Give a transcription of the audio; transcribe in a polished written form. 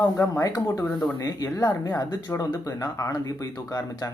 அவங்க மயக்கம் போட்டு விழுந்த உடனே எல்லாருமே அதிர்ச்சியோட வந்து பார்த்தீங்கன்னா ஆனந்தியை போய் தூக்க ஆரம்பிச்சாங்க.